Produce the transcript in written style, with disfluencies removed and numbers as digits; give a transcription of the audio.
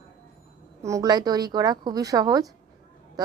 মোগলাই তৈরি করা খুবই সহজ।